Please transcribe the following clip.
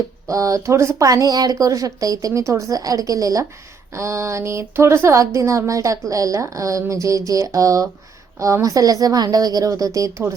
थोडंसं पाणी ॲड करू शकता. इथे मी थोडंसं ॲड केलेलं आणि थोडंसं अगदी नॉर्मल टाकलेलं, म्हणजे जे मसाल्याचं भांडं वगैरे होतं ते थोडंसं.